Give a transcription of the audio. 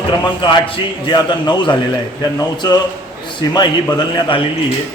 क्रमांक 8ची जे आता 9 झालेलं आहे, त्या 9चं सीमा ही बदलण्यात आलेली आहे.